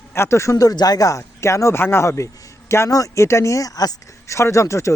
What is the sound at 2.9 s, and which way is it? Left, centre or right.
Speech, left.